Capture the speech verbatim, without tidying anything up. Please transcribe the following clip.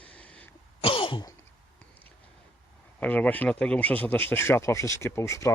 Także właśnie dlatego muszę sobie też te światła wszystkie pousprawniać.